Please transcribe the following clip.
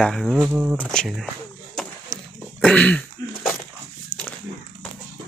Lub tsev no.